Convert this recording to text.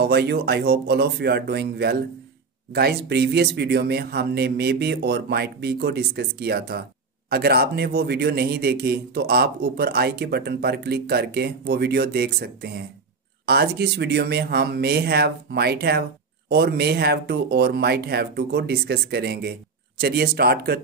How are you? I hope all of you are doing well. Guys, previous video में हमने may be और might be को discuss किया था। अगर आपने वो वीडियो नहीं देखी तो आप ऊपर आई के बटन पर क्लिक करके वो वीडियो देख सकते हैं। आज की इस वीडियो में हम may have, might have और may have to और might have to को डिस्कस करेंगे। चलिए स्टार्ट करते।